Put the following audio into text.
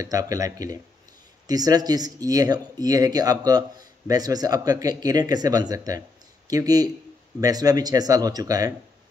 सकता है आपके लाइफ के लिए। तीसरा चीज़ ये है कि आपका बेस्टवे से आपका करियर कैसे बन सकता है, क्योंकि बेस्टवे अभी 6 साल हो चुका है।